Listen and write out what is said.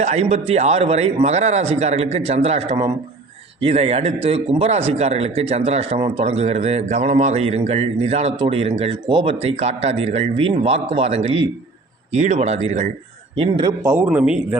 56 வரை மகர ராசிக்காரர்களுக்கு சந்திராஷ்டமம். இதை அடுத்து கும்பராசிக்காரர்களுக்கு சந்திராஷ்டமம் தொடங்குகிறது. கவனமாக இருங்கள், நிதானத்தோடு இருங்கள், கோபத்தை காட்டாதீர்கள், வீண் வாக்குவாதங்களில் ஈடுபடாதீர்கள். இன்று பௌர்ணமி.